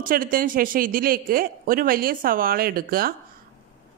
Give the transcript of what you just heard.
മുറിച്ചെടുത്തതിന് ശേഷം ഇതിലേക്ക് ഒരു വലിയ സവാള എടുക്കുക.